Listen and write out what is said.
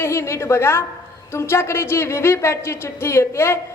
ही नीट बघा. तुमच्याकडे जी व्हीव्हीपॅटची चिठ्ठी येते.